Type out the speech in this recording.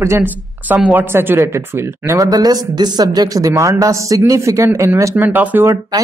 Presents somewhat saturated field. Nevertheless, these subjects demand a significant investment of your time.